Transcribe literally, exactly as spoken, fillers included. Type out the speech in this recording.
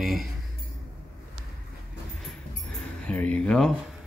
There you go.